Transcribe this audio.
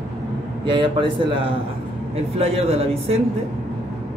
Y ahí aparece el flyer de la Vicente.